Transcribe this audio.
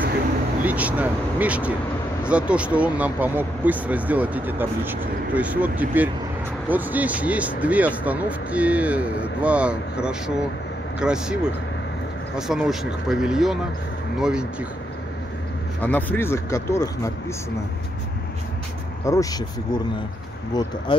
Лично Мишке за то, что он нам помог быстро сделать эти таблички. То есть вот теперь вот здесь есть две остановки, два хорошо красивых остановочных павильона, новеньких, а на фризах которых написано «Роща фигурная». Вот. А